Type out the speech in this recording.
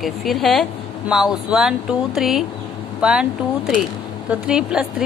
फिर है माउस, 1 2 3 1 2 3, तो 3 + 3।